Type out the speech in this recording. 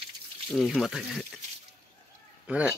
Ih, mata. Mana?